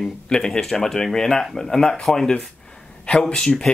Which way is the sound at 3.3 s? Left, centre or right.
Left.